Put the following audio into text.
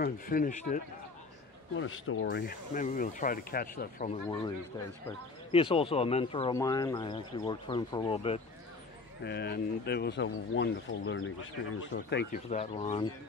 And finished it. What a story. Maybe we'll try to catch that from him one of these days. But he's also a mentor of mine. I actually worked for him for a little bit. And it was a wonderful learning experience. So thank you for that, Ron.